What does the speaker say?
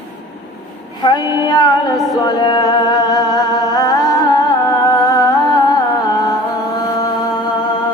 حي على الصلاة.